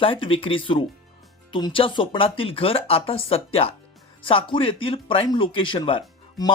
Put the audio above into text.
Flat विक्री सुरू. तुमच्या स्वप्नातील घर आता सत्यात. साकूर येथील प्राईम लोकेशनवर.